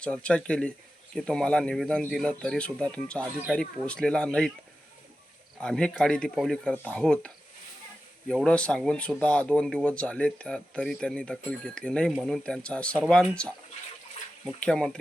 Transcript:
चर्चा केली की तुम्हाला निवेदन दिलं तरीसुद्धा तुमचा अधिकारी पोहोचलेला नाहीत, आम्ही काळी दीपावली करत आहोत एवढं सांगूनसुद्धा 2 दिवस झाले तरी त्यांनी दखल घेतली नाही. म्हणून त्यांचा सर्वांचा मुख्यमंत्री.